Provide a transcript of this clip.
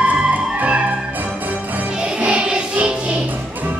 His name is Chi-Chi.